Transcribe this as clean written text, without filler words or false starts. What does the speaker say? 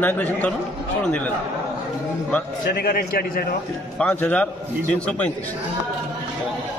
Inauguration करून सोडून दिलेलं. चने का रेट क्या डिसाइड हुआ? 5335.